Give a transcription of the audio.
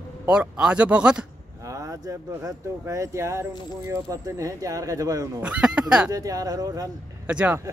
और आज बखत? आज बखत तो कहे तैयार उनको यो पता नहीं तैयार का जब उन्होंने रोज तैयार हरो साल। अच्छा।